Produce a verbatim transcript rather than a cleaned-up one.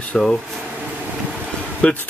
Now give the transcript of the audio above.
So let's